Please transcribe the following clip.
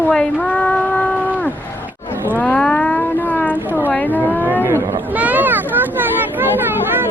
วยมาก ว้าวน่าสวยเลย แม่อยากเข้าไปข้างในนะ